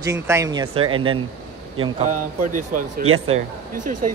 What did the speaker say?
Charging time niya, sir, and then yung For this one, sir. Yes, sir. Yung sir, size.